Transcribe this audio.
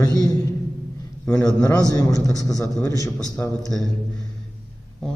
Дорогі, і вони одноразові, можна так сказати, вирішив поставити.